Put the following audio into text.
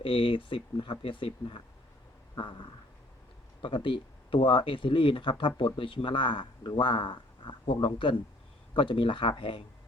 A10 นะครับ A10 นะฮะ ปกติตัว A series นะครับ ถ้าปลดโดย Chimera หรือว่าพวก dongle ก็จะมีราคาแพง